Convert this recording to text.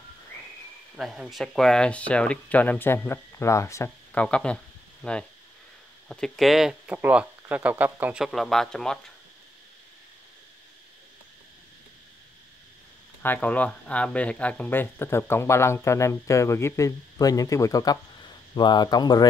Đây em sẽ que sell đích cho anh em xem, rất là cao cấp nha. Này, thiết kế cấp loa rất cao cấp, công suất là 300W. Hai cầu loa A B hoặc A cộng B, tích hợp cổng ba lăng cho anh em chơi và ghép với những thiết bị cao cấp và cổng pre.